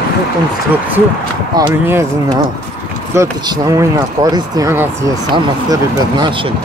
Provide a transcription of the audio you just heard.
Rekonstrukciju, ali njezina dotična ujna koristi, ona si je sama sebi bez našeg.